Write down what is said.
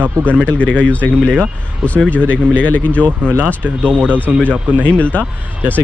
आपको gunmetal grey का use देखने मिलेगा, उसमें भी जो है देखने मिलेगा। लेकिन जो लास्ट दो मॉडल्स उनमें जो आपको नहीं मिलता, जैसे।